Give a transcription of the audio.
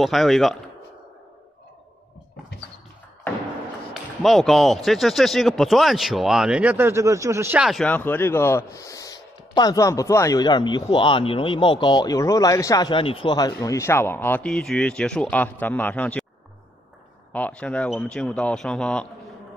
还有一个冒高，这是一个不转球啊，人家的这个就是下旋和这个半转不转有一点迷惑啊，你容易冒高，有时候来个下旋你搓还容易下网啊。第一局结束啊，咱们马上进。好，现在我们进入到双方。